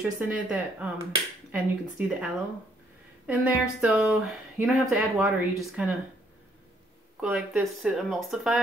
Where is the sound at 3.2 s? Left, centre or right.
Centre.